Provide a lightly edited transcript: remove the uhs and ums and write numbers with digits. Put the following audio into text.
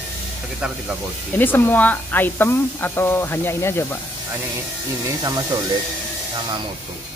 Sekitar 3 kodi. Ini semua item atau hanya ini aja, Pak? Hanya ini sama solid sama moto.